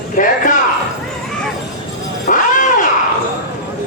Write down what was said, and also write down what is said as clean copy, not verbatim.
కేక. ఆ!